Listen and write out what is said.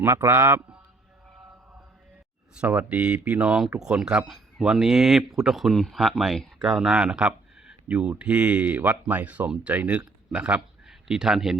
มากครับ สวัสดีพี่น้องทุกคนครับ วันนี้พุทธคุณพระใหม่ก้าวหน้านะครับ อยู่ที่วัดใหม่สมใจนึกนะครับ ที่ท่านเห็น